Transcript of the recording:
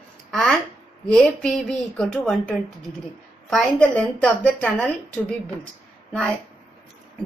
And APB equal to 120 degree. Find the length of the tunnel to be built. நான்.